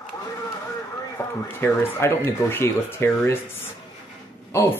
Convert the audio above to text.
Fucking terrorists. I don't negotiate with terrorists. Oh,